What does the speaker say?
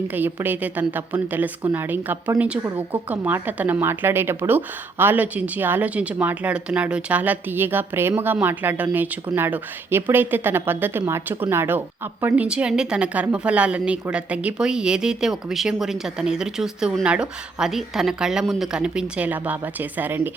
ఇంకా ఎప్పుడైతే తన తప్పును తెలుసుకున్నాడో ఇంక అప్పటి నుంచి కూడా ఒక్కొక్క మాట తను మాట్లాడేటప్పుడు ఆలోచించి ఆలోచించి మాట్లాడుతున్నాడు. చాలా తీయగా ప్రేమగా మాట్లాడడం నేర్చుకున్నాడు. ఎప్పుడైతే తన పద్ధతి మార్చుకున్నాడో అప్పటి నుంచి అండి తన కర్మఫలాలన్నీ కూడా తగ్గిపోయి ఏదైతే ఒక విషయం గురించి అతను ఎదురు చూస్తూ ఉన్నాడో అది తన కళ్ళ ముందు కనిపించేలా బాబా చేశారండి.